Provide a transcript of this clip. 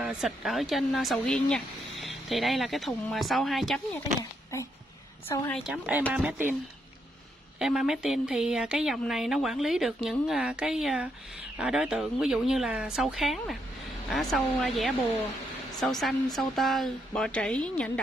Xịt ở trên sầu riêng nha. Thì đây là cái thùng mà sâu 2 chấm nha cả nhà. Đây, sâu 2 chấm Emamectin. Emamectin thì cái dòng này nó quản lý được những cái đối tượng, ví dụ như là sâu kháng nè, sâu dẻ bùa, sâu xanh, sâu tơ, bọ trĩ, nhện.